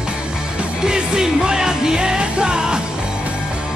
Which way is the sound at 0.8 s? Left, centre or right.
Centre.